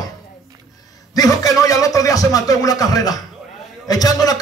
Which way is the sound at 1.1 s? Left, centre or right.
Centre.